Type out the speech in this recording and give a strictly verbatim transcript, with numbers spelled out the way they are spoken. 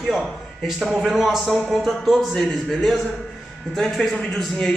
Aqui, ó, a gente tá movendo uma ação contra todos eles, beleza? Então a gente fez um videozinho aí.